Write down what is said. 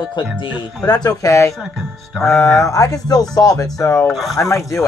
Click D, but that's okay. I can still solve it, so I might do